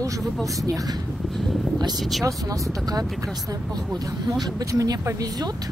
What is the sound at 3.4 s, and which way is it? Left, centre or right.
Speech, right.